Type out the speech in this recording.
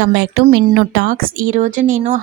Welcome back to Minnu talks. ఈరోజు నేను